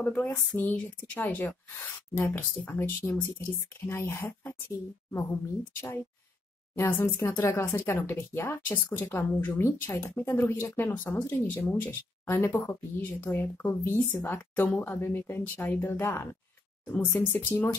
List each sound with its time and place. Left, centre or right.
0.0 s a woman's voice: left
6.7 s speech: left